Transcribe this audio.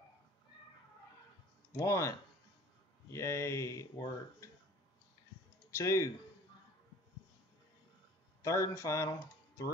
1. Yay, it worked. 2. Third and final. 3.